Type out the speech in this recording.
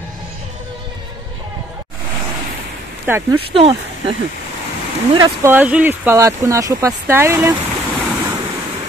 Так, ну что, мы расположились, палатку нашу поставили.